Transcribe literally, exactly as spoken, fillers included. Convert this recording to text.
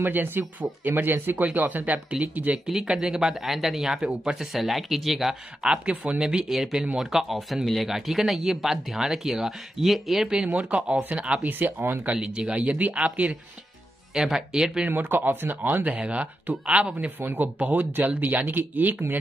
Emergency emergency call के option पे आप क्लिक कीजिए। क्लिक कर देने के बाद एंड then यहाँ पे ऊपर से सेलेक्ट कीजिएगा, आपके फ़ोन में भी एयरप्लेन मोड का ऑप्शन मिलेगा, ठीक है ना। ये बात ध्यान रखिएगा, ये एयरप्लेन मोड का ऑप्शन आप इसे ऑन कर लीजिएगा। यदि आपके एयरप्लेन मोड का ऑप्शन ऑन रहेगा तो आप अपने फ़ोन को बहुत जल्दी यानी कि एक मिनट।